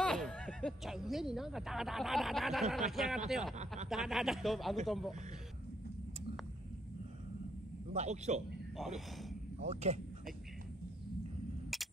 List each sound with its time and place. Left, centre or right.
0.0 s speech: centre
7.9 s a man's voice: right
8.7 s speech: centre
9.6 s a man's voice: right